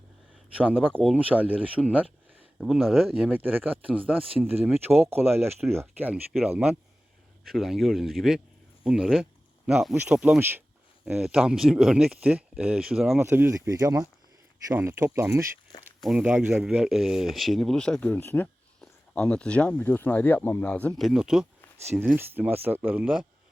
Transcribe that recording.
Şu anda bak olmuş halleri şunlar. Bunları yemeklere kattığınızda sindirimi çok kolaylaştırıyor. Gelmiş bir Alman şuradan gördüğünüz gibi bunları ne yapmış? Toplamış. Tam bizim örnekti. Şuradan anlatabilirdik belki ama şu anda toplanmış. Onu daha güzel bir şeyini bulursak görüntüsünü anlatacağım. Videosunu ayrı yapmam lazım. Pelin otu sindirim sistemi hastalıklarında.